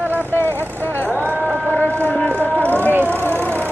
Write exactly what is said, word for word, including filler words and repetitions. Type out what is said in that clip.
তলাতে একটা অপারেশনের কথা বলে এসেছি।